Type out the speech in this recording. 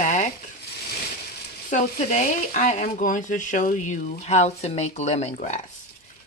Back. So today I am going to show you how to make lemongrass.